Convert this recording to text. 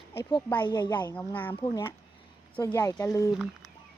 ไอ้พวกใบใหญ่ๆงามๆพวกเนี้ย ส่วนใหญ่จะลืม